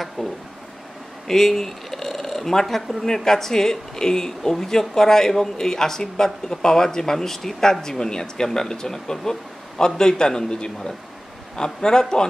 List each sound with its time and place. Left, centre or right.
0.2 s speech: centre